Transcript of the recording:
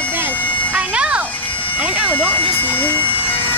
I know. I know, don't just move.